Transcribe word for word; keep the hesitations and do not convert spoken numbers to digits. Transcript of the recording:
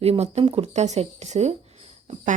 ఇవి మొత్తం కుర్తా సెట్స్.